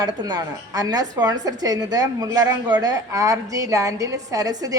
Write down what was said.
നടത്തുന്നതാണ്. അന്നം സ്പോൺസർ ചെയ്യുന്നത് മുള്ളറങ്കോട് RG ലാൻഡിൽ സരസ്വതി.